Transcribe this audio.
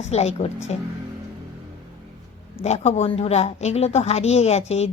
সেলাই করছে। দেখো বন্ধুরা, এগুলো তো হারিয়ে গেছে। এই।